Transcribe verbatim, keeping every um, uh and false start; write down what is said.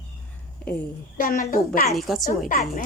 เออ แต่มัน ปลูกแบบนี้ก็สวยดี ต้องตัดไหม